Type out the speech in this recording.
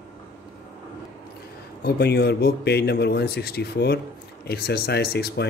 Open your book, page number 164, exercise 6.